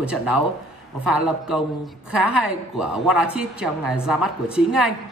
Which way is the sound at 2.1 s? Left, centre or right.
Right.